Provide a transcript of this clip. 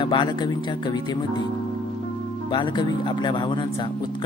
बालकवींच्या कवितेमध्ये बालकवी आपल्या भावनांचा उत्कट.